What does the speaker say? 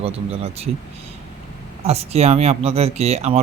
স্বাগতম জানাচ্ছি। আজকে আমি আপনাদেরকে আমার